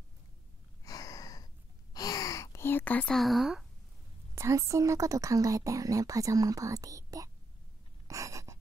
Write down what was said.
ていうかさ、斬新なこと考えたよね、パジャマパーティーって。